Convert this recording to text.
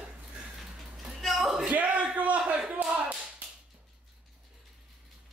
No! Jared, come on, come on!